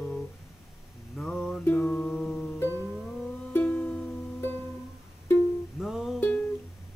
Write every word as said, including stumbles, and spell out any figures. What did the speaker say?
No, no, no.